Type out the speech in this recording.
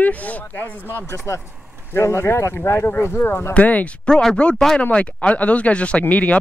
That was his mom just left. Yeah, I love your fucking right over here on that. Thanks, bro. I rode by and I'm like, are those guys just like meeting up?